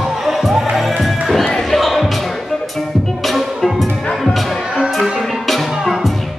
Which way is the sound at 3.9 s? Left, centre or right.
Left.